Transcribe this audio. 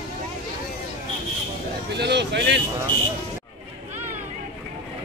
పిల్లలు సైలెంట్.